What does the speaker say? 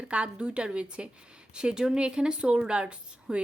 কাঁধ দুইটা রয়েছে, সেজন্য এখানে শোল্ডার্স হয়ে।